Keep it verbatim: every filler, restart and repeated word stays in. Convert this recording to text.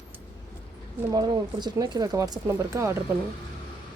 இந்த மாடல் உங்களுக்கு பிடிச்சிருக்குன்னா கீழே இருக்க வாட்ஸ்அப் நம்பருக்கு ஆர்டர் பண்ணுங்கள்.